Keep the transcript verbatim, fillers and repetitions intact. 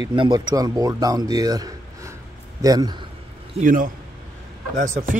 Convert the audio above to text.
Number twelve bolt down there. Then, you know, that's a